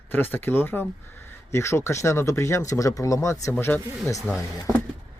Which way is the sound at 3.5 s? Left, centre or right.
Left.